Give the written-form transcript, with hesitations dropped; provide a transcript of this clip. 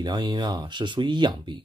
医疗人员啊是属于硬币。